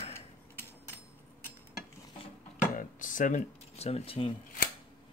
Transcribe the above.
7, 17.